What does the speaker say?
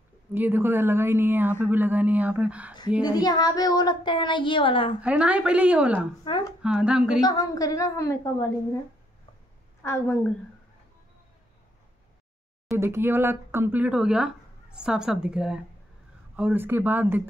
ये देखो यार लगा ही नहीं है, यहाँ पे भी लगा नहीं है, यहाँ पे ये दीदी यहाँ पे वो लगता है ना ये वाला। अरे ना, ये पहले ये वाला। हाँ हाँ दाम करी तो हम करी ना, हम मेकअप वाले हैं ना। आग बंद कर। ये देखिए ये वाला कंप्लीट हो गया, साफ साफ दिख रहा है। और उसके बाद।